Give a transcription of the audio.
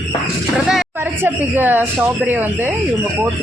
Brother பறிச்ச big ஸ்ட்ராபெரியை வந்து இவங்க போட்டு.